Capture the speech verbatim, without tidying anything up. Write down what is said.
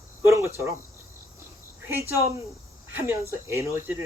그런 것처럼 회전하면서 에너지를.